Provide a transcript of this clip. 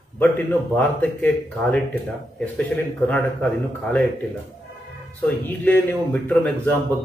But ಇನ್ನು ಭಾರತಕ್ಕೆ ಕಾಲಿಟ್ಟಿಲ್ಲ, especially in Karnataka ಅದು ಇನ್ನೂ ಕಾಲೇ ಇಟ್ಟಿಲ್ಲ. ಸೊ ಈಗಲೇ ನೀವು mid term exam ಬಗ್ಗೆ.